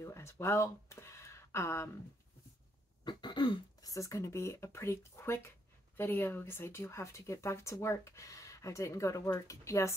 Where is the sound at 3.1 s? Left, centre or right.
Left.